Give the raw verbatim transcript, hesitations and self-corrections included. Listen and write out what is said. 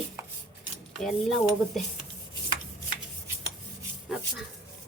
ಎಲ್ಲ ಹೋಗುತ್ತೆ ಅಪ್ಪ.